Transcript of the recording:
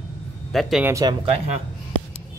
Test cho anh em xem một cái ha.